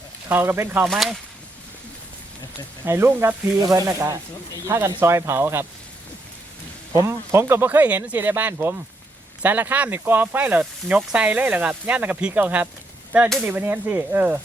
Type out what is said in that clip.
เขาก็เป็นเขาไหม ให้ลุงครับพีเพิ่นนะกะพากันซอยเผาครับ ผมก็บ่เคยเห็นสิในบ้านผม สารคามนี่กอไฟแล้วยกใส่เลยเหรอครับย่านมันกับพริกเอาครับ แต่ว่าที่นี่วันนี้เห็นสิเออ